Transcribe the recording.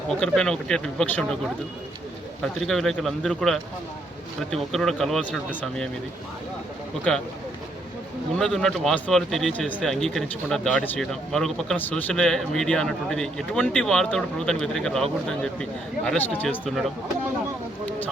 ఒకరిపైన ఒకటి అటు వివక్ష ఉండకూడదు. పత్రికా విలేకరులు అందరూ కూడా ప్రతి ఒక్కరు కూడా కలవాల్సినటువంటి సమయం ఇది. ఒక ఉన్నది ఉన్నట్టు వాస్తవాలు తెలియచేస్తే అంగీకరించకుండా దాడి చేయడం, మరొక పక్కన సోషల్ మీడియా అన్నటువంటిది ఎటువంటి వార్త కూడా ప్రభుత్వానికి వ్యతిరేకంగా రాకూడదని చెప్పి అరెస్ట్ చేస్తుండడం.